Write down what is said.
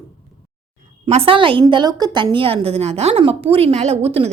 மசாலா இந்த அளவுக்கு தண்ணியாக இருந்ததுனா தான் நம்ம பூரி மேலே ஊற்றுனது.